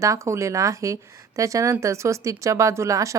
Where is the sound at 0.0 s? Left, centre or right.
Right.